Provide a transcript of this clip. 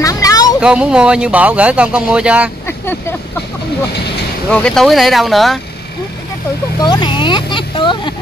Năm đâu. Cô muốn mua bao nhiêu bộ gửi con mua cho. Cô cái túi này ở đâu nữa? Cái túi của cô nè.